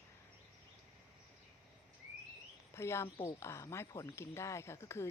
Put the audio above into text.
พยายามปลูกไม้ผลกินได้ค่ะ ก็คือ